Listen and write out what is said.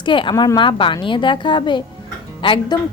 আমার মা বানিয়ে দেখাবে একদম।